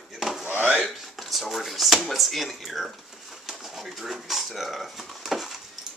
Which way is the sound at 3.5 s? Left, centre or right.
Centre.